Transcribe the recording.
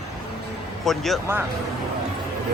คนเยอะมาก